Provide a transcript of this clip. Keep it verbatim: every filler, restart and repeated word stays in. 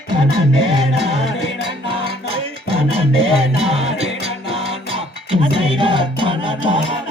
தனனே நானே நன்னானா, தனனே நானே நன்னானா, அசைவ தனநான.